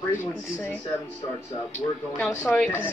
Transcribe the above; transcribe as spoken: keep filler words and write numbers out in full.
You can see. Seven starts up, we're going Now I'm sorry because